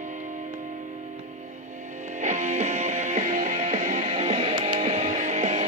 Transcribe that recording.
(no speech)